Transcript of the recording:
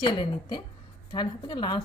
চেলে নিতে, তাহলে হবে লাল।